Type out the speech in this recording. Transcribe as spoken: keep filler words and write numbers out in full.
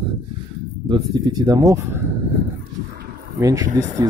двадцати пяти домов меньше десяти.